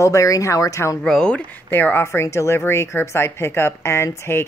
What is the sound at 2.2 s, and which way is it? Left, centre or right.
Speech, left.